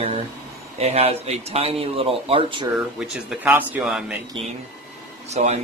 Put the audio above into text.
It has a tiny little archer, which is the costume I'm making. So I